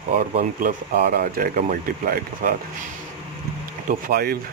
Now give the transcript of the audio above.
और 1 plus are आ जाएगा multiply के साथ। तो 5।